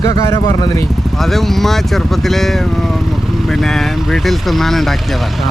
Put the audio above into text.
കാരാ പറഞ്ഞതിന്? അത് ഉമ്മ ചെറുപ്പത്തിലെ പിന്നെ വീട്ടിൽ തിന്നാനുണ്ടാക്കിയതാണ്.